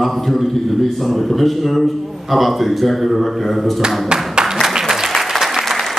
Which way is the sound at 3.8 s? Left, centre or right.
Right.